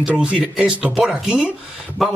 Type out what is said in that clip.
Introducir esto por aquí. Vamos.